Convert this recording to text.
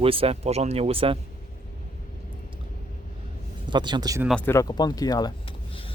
Łyse, porządnie łyse. 2017 rok oponki, ale.